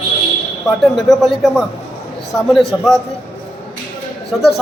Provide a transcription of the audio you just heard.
પાટણ નગરપાલિકામાં સામાન્ય સભા હતી. સદર.